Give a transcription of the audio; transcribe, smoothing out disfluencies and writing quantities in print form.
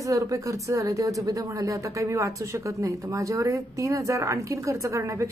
हजार रुपये खर्च झाले तेव्हा जुबेदा म्हणाले, आता काही मी वाचू शकत नाही, तर माझ्यावर हे 3,000 आणखीन खर्च करण्यापेक्षा.